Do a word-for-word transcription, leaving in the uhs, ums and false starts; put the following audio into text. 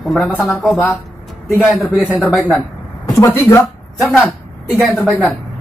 Pemberantasan narkoba, tiga yang terpilih yang terbaik, Dan. Cuma tiga? Siap, Dan. Tiga yang terbaik, Dan.